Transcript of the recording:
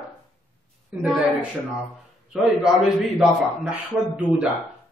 In the direction of. So it will always be idafa. Nahwa duda.